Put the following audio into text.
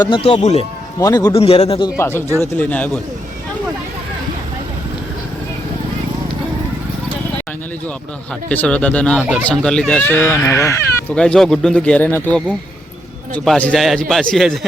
નતું આબુ લે મોને ગુડ્ડું ઘેર જ નતું, તો પાછળ જોડેથી લઈને આવ્યો બોલ. ફાઇનલી જો આપણે હાટકેશ્વર દાદાના દર્શન કરી લીધા છે અને હવે તો કાંઈ જો ગુડ્ડું તો ઘેરે નતું આપું, જો પાછી જાય, હજી પાછી જાય.